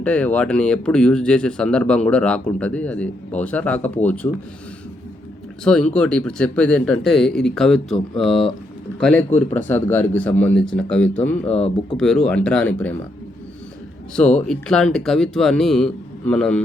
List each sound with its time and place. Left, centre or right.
0.0 s speech: centre
5.6 s speech: centre
11.4 s speech: left
11.9 s speech: centre
14.2 s speech: centre